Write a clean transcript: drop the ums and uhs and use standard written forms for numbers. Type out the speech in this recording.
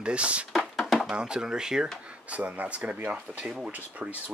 This mounted under here, so then that's going to be off the table, which is pretty sweet.